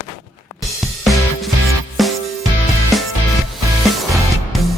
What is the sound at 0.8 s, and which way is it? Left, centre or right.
Music, centre.